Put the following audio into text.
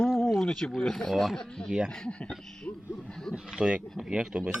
Вночі буде. О, є. Хто як є, хто без.